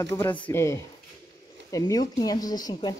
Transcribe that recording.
Do Brasil. É. É 1550.